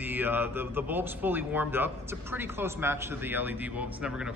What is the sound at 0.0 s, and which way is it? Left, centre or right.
A man's voice, centre.